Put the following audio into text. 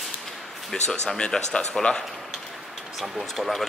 Besok Samir dah start sekolah. Sambung sekolah balik.